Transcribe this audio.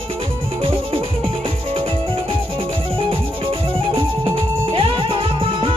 એ.